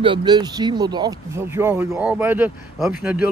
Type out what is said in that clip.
Ich habe bloß 7 oder 48 Jahre gearbeitet, da habe ich natürlich.